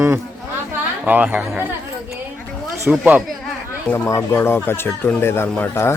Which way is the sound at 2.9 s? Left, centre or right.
Centre.